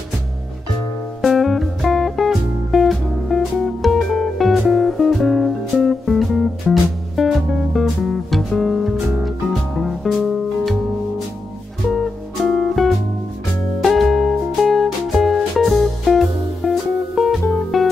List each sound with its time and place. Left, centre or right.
1.2 s music: centre
11.9 s music: centre